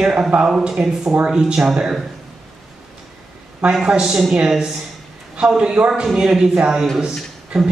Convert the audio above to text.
About and for each other. My question is, how do your community values compare?